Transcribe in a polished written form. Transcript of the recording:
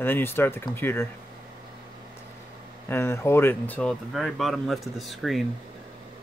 And then you start the computer and hold it until at the very bottom left of the screen.